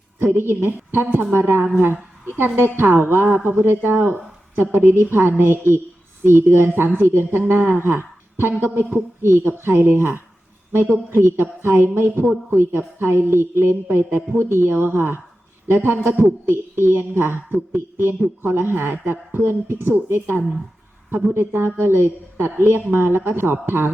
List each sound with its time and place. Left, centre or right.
0.2 s a woman's voice: right